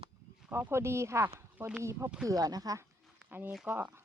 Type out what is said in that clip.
ก็พอดีค่ะ พอดีพอเผื่อนะคะ อันนี้ก็